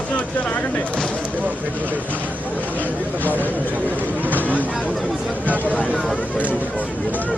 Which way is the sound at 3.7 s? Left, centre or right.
Right.